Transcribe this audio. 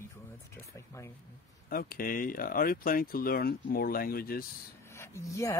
It's just like mine. Okay, are you planning to learn more languages? Yeah.